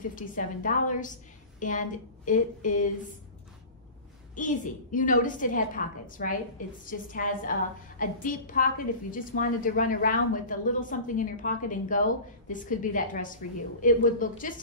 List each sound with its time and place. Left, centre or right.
0.1 s a woman's voice: left
4.4 s a woman's voice: left